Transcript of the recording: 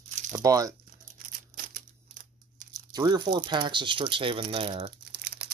I bought 3 or 4 packs of Strixhaven there.